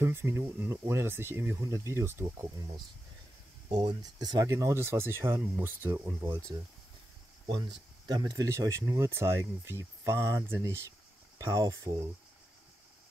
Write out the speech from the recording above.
5 Minuten, ohne dass ich irgendwie 100 Videos durchgucken muss. Und es war genau das, was ich hören musste und wollte. Und damit will ich euch nur zeigen, wie wahnsinnig powerful.